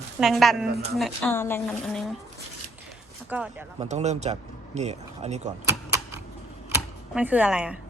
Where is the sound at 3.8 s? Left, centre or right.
Centre.